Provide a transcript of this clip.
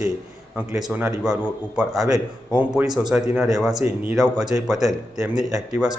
છે. અંકલેશ્વરના દીવા રોડ ઉપર આવેલ ઓમપુરી સોસાયટીના રહેવાસી નીરવ અજય પટેલ તેમની એક્ટિવા.